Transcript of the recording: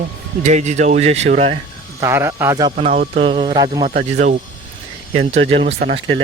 जय जिजाऊ, जय शिवराय. तर आज आपण आहोत राजमाता जिजाऊ यांचं जन्मस्थान असलेल्या.